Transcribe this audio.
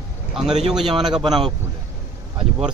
अंग्रेजों के ज़माना का बना हुआ पुल है। आज वर्ष।